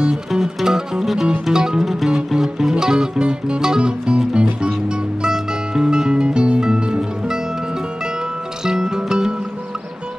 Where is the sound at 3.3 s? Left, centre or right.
Right.